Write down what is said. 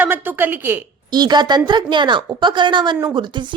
ಮತ್ತು ಕಲಿಕೆ. ಈಗ ತಂತ್ರಜ್ಞಾನ ಉಪಕರಣವನ್ನು ಗುರುತಿಸಿ.